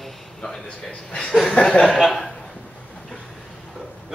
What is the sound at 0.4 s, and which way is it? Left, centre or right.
Speech, centre.